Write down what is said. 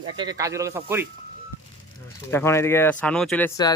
একে একে কাজগুলোকে সব করি। এখন এদিকে সানু চলে এসেছে।